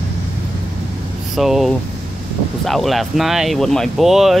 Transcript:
So was out last night with my boy.